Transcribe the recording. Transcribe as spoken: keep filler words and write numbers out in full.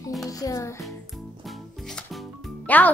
Ja. Jeg er jo.